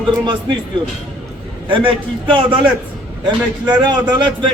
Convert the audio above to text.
Kaldırılmasını istiyoruz. Emeklilikte adalet, emeklilere adalet ve